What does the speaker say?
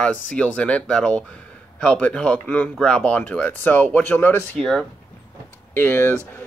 Has seals in it that'll help it hook, grab onto it. So what you'll notice here is